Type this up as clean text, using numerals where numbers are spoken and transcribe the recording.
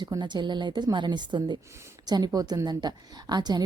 చెల్లెలు అయితే మరణిస్తుంది, చనిపోతుందంట. ఆ.